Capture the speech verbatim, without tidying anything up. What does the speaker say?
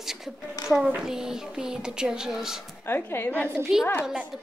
Could probably be the judges. Okay, and the people at the